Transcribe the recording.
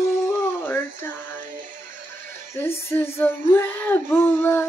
Or die. This is a rebel love.